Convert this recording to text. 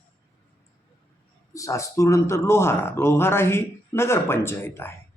सास्तूरनंतर लोहारा. लोहारा ही नगरपंचायत आहे.